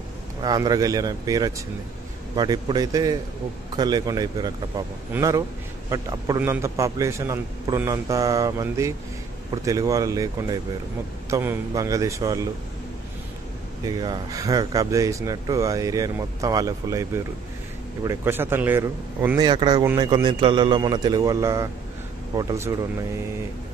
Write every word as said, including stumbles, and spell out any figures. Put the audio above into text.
ఆంధ్ర గల్లీ అనే పేరు వచ్చింది. బట్ ఇప్పుడైతే ఒక్కరు లేకుండా అయిపోయారు అక్కడ. పాపం ఉన్నారు, బట్ అప్పుడున్నంత పాపులేషన్, అప్పుడున్నంత మంది ఇప్పుడు తెలుగు వాళ్ళు లేకుండా అయిపోయారు. మొత్తం బంగ్లాదేశ్ వాళ్ళు ఇక కబ్జా చేసినట్టు ఆ ఏరియాని మొత్తం వాళ్ళే ఫుల్ అయిపోయారు. ఇప్పుడు ఎక్కువ శాతం లేరు. ఉన్నాయి అక్కడ ఉన్నాయి కొన్ని ఇంట్లలో మన తెలుగు వాళ్ళ హోటల్స్ కూడా ఉన్నాయి.